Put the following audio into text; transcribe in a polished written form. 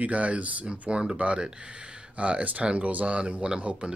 You guys informed about it as time goes on and what I'm hoping.